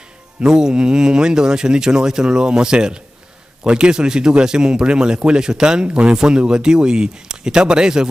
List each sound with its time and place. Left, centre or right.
0.4 s speech: centre